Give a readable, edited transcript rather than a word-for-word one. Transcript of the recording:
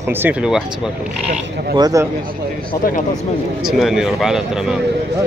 50 في الواحد تبارك الله. وهذا عطاك 80 4000 درهم.